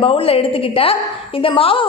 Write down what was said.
பவுலில் எடுத்துக்கிட்டேன். இந்த மாவை